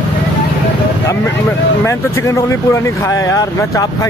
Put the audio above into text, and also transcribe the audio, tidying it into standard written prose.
अब मैंने तो चिकन रोल भी पूरा नहीं खाया यार, ना चाप खाई।